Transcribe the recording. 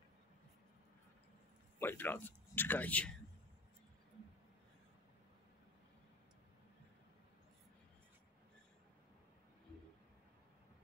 Moi drodzy, czekajcie.